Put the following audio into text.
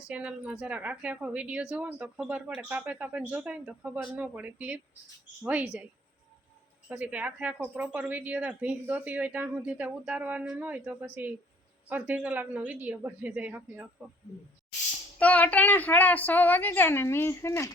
ચેનલમાં જરાક આખે આખો વિડીયો જોવો ને તો ખબર પડે, કાપે કાપે જોતા હોય ને તો ખબર ન પડે, ક્લિપ વહી જાય. પછી કંઈ આખે આખો પ્રોપર વિડીયો તો ભીંસ દોતી હોય ત્યાં સુધી તો ઉતારવાનો ન હોય, તો પછી અડધી કલાકનો વિડીયો બની જાય આખે આખો. તો અટાણે 6:30 વાગે ગયા ને મેં હે ને.